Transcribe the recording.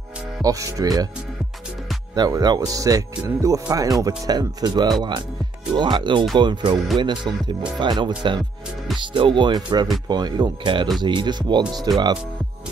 Austria. That was sick. And they were fighting over 10th as well. Like, they were going for a win or something, but fighting over 10th, he's still going for every point. He don't care, does he? He just wants to have